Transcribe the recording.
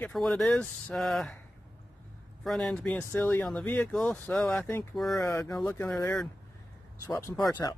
It for what it is. Front end's being silly on the vehicle, so I think we're going to look under there and swap some parts out.